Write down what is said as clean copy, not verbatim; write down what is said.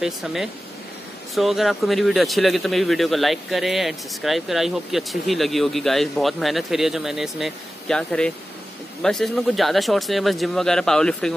इस समय। सो अगर आपको मेरी वीडियो अच्छी लगी तो मेरी वीडियो को लाइक करें एंड सब्सक्राइब करें। I hope कि अच्छी ही लगी होगी गाइस। बहुत मेहनत करी है जो मैंने इसमें, क्या करें, बस इसमें कुछ ज़्यादा शॉर्ट्स नहीं है, बस जिम वगैरह पावर लिफ्टिंग।